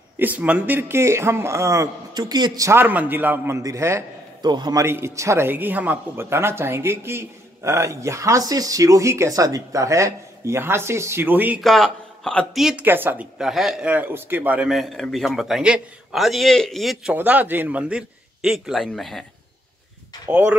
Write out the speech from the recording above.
इस मंदिर के हम चूंकि ये 4 मंजिला मंदिर है तो हमारी इच्छा रहेगी, हम आपको बताना चाहेंगे कि यहाँ से सिरोही कैसा दिखता है, यहाँ से सिरोही का अतीत कैसा दिखता है, उसके बारे में भी हम बताएंगे। आज ये 14 जैन मंदिर एक लाइन में है और।